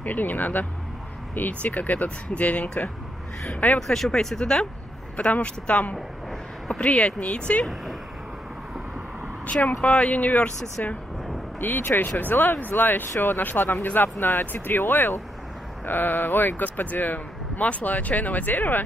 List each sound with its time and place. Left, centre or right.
0.0 s speech: left
3.8 s speech: centre
5.1 s speech: left
9.5 s speech: left